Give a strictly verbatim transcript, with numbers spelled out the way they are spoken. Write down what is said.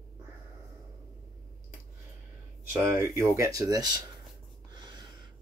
So you'll get to this.